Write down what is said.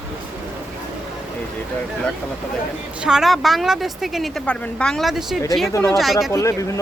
এই যে এটা ব্ল্যাক কালারটা দেখেন। সারা বাংলাদেশ থেকে নিতে পারবেন, বাংলাদেশের যে এটা কিন্তু নড়াচড়া কোনো জায়গা থেকে। করলে বিভিন্ন।